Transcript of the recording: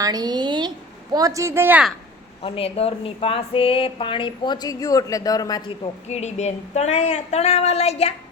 પાણી પહોંચી ગયા અને દરની પાસે પાણી પહોંચી ગયું એટલે દરમાંથી તો કીડીબેન તણાવા લાગ્યા.